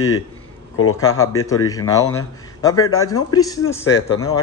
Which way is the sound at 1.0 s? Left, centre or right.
Left.